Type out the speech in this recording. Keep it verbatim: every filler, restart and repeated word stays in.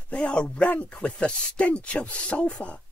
They are rank with the stench of sulphur.